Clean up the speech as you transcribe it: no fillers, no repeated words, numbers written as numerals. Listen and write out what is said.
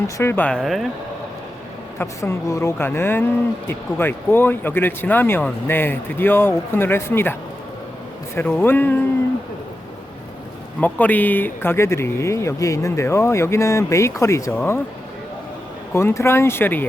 출발 탑승구로 가는 입구가 있고 여기를 지나면 네, 드디어 오픈을 했습니다. 새로운 먹거리 가게들이 여기에 있는데요. 여기는 베이커리죠. 곤트란쉐리에.